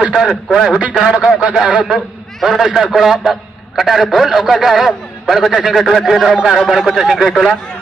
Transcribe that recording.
Star कोड़ा हुटी दाराम का उनका के आरो मोर स्टार कोड़ा कटारे बॉल उनका के आरो बड़कोचा सिंह टोला किए दाराम का आरो बड़कोचा सिंह टोला।